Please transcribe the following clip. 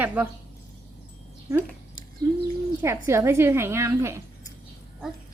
บบ่ หึ แซ่บเสือเพื่อชื่อไหงามแท้